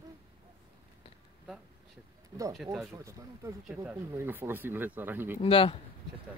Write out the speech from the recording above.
Da, ce te ajută? Dar nu te ajută, oricum noi nu folosim leța la nimic. Da. Ce te